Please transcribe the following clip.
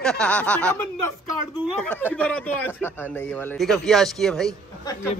इसने कहा मैं नस काट दूंगा अगर नहीं भरा तो आज। नहीं ये वाले ये कब की आशिकी है भाई? ये।